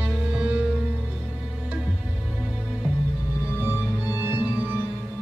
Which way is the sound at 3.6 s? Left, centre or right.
Right.